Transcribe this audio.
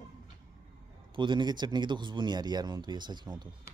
पुदीने की चटनी की तो खुशबू नहीं आ रही यार मैं तो ये सच कहूँ तो।